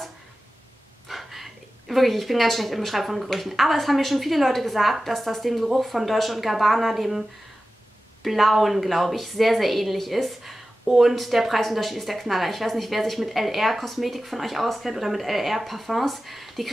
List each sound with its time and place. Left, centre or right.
1.0 s a woman's voice: centre